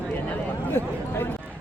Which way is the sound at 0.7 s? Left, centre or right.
Left.